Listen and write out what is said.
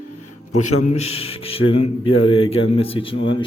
Boşanmış kişilerin bir araya gelmesi için olan